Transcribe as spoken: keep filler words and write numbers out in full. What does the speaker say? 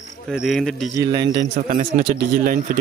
তো এদিকে কিন্তু ডিজিল লাইন টাইন সব কানেকশন হচ্ছে, diesel line fitting.